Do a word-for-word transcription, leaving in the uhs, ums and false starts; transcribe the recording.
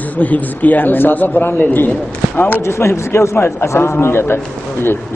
जिसमें हिफ्ज़ किया है मैंने। सादा कुरान ले लीजिए। हाँ, वो जिसमें हिफ्ज़ किया उसमें आसानी से मिल जाता है। जी।